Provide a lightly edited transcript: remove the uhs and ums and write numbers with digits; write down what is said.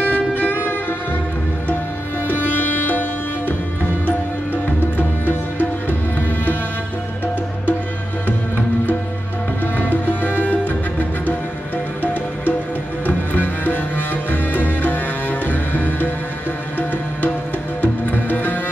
(no speech)